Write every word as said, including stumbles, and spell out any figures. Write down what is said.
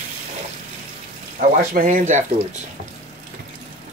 I wash my hands afterwards.